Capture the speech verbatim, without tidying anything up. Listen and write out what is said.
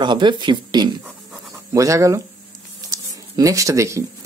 হবে ফিফটিন। বোঝা গেল? নেক্সট দেখি।